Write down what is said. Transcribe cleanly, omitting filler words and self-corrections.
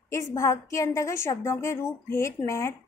इस भाग के अंतर्गत शब्दों के रूप, भेद, महत्व।